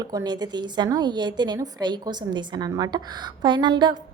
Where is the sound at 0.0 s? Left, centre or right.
Centre.